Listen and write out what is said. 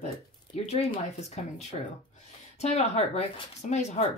But your dream life is coming true. Tell me about heartbreak. Somebody's heartbreak.